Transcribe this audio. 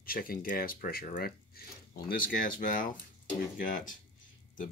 Checking gas pressure, right? On this gas valve, we've got the